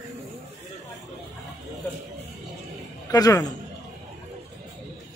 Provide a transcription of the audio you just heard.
ఇక్కడ చూడండి.